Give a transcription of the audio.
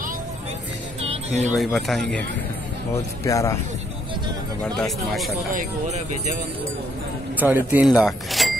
ये भाई बताएंगे, बहुत प्यारा ज़बरदस्त माशाल्लाह। 3.5 लाख।